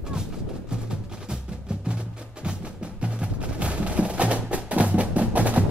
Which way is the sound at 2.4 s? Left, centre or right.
Right.